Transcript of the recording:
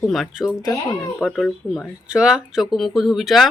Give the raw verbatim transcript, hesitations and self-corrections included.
কুমার চোখ দেখো না, পটল কুমার। চ চকু মুকু ধুবি চ।